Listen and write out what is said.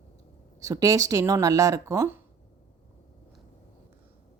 So taste இன்னும் நல்லாயிருக்கும்.